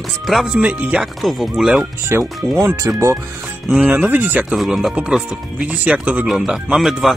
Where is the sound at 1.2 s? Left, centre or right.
Centre.